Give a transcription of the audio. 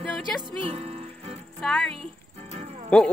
No, just me. Sorry. What?